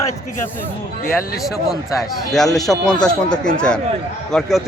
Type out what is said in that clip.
4250। 4250 পর্যন্ত কিনছেন। আবার কেউ।